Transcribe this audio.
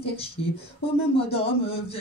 Faire chier. Oh, mais madame, vous